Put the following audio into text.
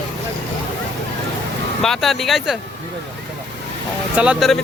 मग आता निघायचं. चला तर.